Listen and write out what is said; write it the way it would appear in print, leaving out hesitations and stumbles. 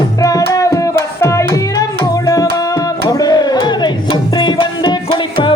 அளவு 10,000 மூலமாம். அதை சுற்றி வந்து குளிப்ப.